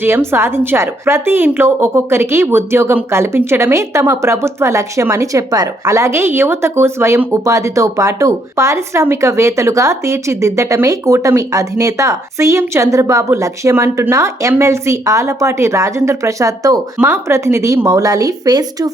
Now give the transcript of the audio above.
విజయం సాధించారు. ప్రతి ఇంట్లో ఒక్కొక్కరికి ఉద్యోగం కల్పించడమే తమ ప్రభుత్వ లక్ష్యమని చెప్పారు. అలాగే యువతకు స్వయం ఉపాధితో పాటు పారిశ్రామికవేత్తలుగా తీర్చిదిద్దటమే కూటమి అధినేత సీఎం చంద్రబాబు లక్ష్యమంటున్న ఎమ్మెల్సీ ఆలపాటి రాజేంద్ర ప్రసాద్ తో మా ప్రతినిధి మౌలాలి ఫేస్ టు.